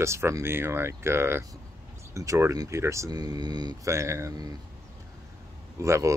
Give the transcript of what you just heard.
Just from the, like, Jordan Peterson fan level.